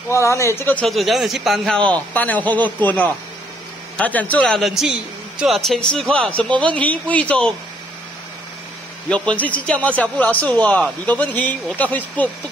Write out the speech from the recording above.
哇，然后呢，这个车主这样子去搬他哦，搬了货个滚哦，他讲做了冷气，做了1400块，什么问题不会走？有本事去叫马小布拉数啊！你个问题，我刚会不。